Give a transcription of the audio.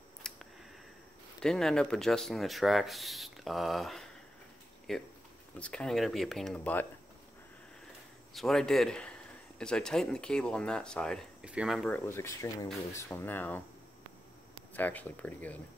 Didn't end up adjusting the tracks. It was kind of going to be a pain in the butt. So what I did is I tightened the cable on that side. If you remember, it was extremely loose. Well, now it's actually pretty good.